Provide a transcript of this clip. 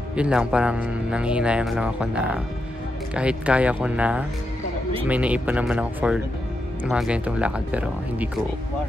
Yun lang, parang nanghihinayang lang ako na kahit kaya ko na, may naipon naman ako for mga ganitong lakad pero hindi ko